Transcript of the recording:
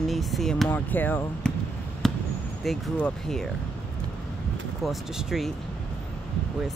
Nisi and Markel, they grew up here across the street where